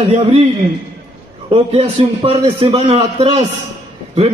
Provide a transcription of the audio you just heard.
De abril, o que hace un par de semanas atrás.